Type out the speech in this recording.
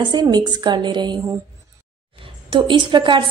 से मिक्स कर ले रही हूँ। तो इस प्रकार।